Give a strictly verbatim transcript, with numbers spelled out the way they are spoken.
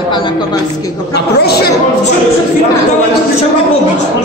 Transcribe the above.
Pana Kowalskiego. A proszę! Przed chwilą pytałem, czy chciałby pobić.